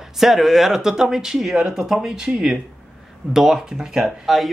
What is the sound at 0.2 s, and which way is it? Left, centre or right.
Speech, centre.